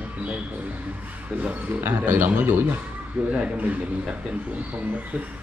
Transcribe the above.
Đây thôi là tự động duỗi. À, tự động nó duỗi ra. Duỗi ra cho mình để mình đặt chân xuống không mất sức.